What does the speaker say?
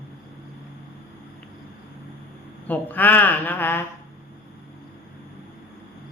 65นะคะ